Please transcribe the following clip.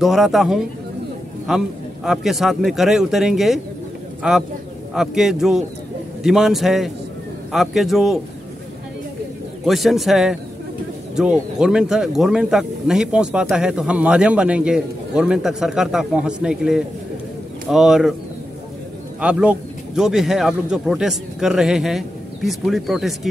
दोहराता हूँ, हम आपके साथ में खरे उतरेंगे। आपके जो डिमांड्स है, आपके जो क्वेश्चंस है, जो गवर्नमेंट तक नहीं पहुंच पाता है, तो हम माध्यम बनेंगे गवर्नमेंट तक, सरकार तक पहुंचने के लिए। और आप लोग जो भी है, आप लोग जो प्रोटेस्ट कर रहे हैं, पीसफुली प्रोटेस्ट।